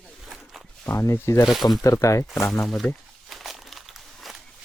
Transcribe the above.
पाण्याची जरा कमतरता आहे रानामध्ये.